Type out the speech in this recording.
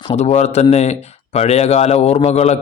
അതുപോലെ തന്നെ പഴയകാല ഓർമ്മകളെ.